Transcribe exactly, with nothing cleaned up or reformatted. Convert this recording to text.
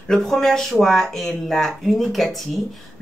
Le premier choix est la Unicati.